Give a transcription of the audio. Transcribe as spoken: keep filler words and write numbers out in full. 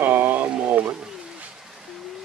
Ồ, mồ.